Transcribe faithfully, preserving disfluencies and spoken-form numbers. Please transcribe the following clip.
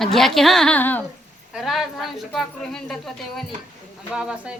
घ्या की. हां हां हां. राजहंस पाखरू हिंडत होते वनी, बाबासाहेब.